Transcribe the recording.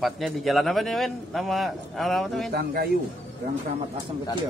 Tepatnya di jalan apa nih, Win? Nama alamatnya, Win? Hutan Kayu, Gang Kramat Asem Kecil.